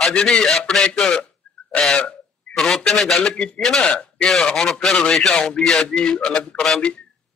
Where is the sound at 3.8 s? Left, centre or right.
Centre.